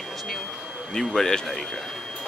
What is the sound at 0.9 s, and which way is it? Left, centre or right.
Speech, centre.